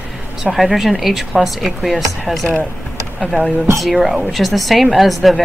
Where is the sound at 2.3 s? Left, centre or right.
Centre.